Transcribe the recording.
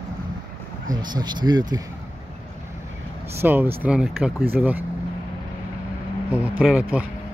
Evo sad ćete vidjeti sa ove strane kako izgleda ova prelepa.